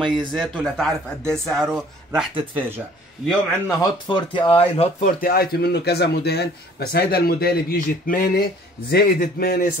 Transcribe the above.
مميزاته لتعرف قد إيه سعره، رح تتفاجئ. اليوم عندنا Hot 40i. ال Hot 40i في منه كذا موديل، بس هيدا الموديل بيجي 8 زائد 8.